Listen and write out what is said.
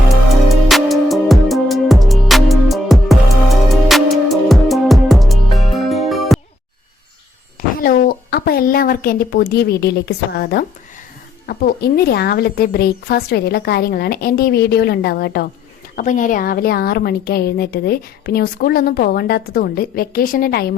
Hello, അപ്പോൾ എല്ലാവർക്കും എന്റെ പുതിയ വീഡിയോയിലേക്ക് സ്വാഗതം. അപ്പോൾ ഇന്ന് രാവിലത്തെ ബ്രേക്ക്ഫാസ്റ്റ് വരെയുള്ള കാര്യങ്ങളാണ് എന്റെ ഈ വീഡിയോയിലുണ്ടാവുക കേട്ടോ. അപ്പോൾ ഞാൻ രാവിലെ 6 മണിക്കാണ് എഴുന്നേറ്റത്. പിന്നെ സ്കൂളിലൊന്നും പോകണ്ടാത്തത് കൊണ്ട് വെക്കേഷന്റെ ടൈം.